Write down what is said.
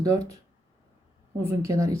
4. Uzun kenar.